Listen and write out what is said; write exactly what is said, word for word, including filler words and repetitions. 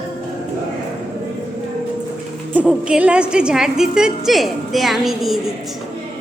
তোকে লাস্টে ঝাড় দিতে হচ্ছে, দে আমি দিয়ে দিচ্ছি।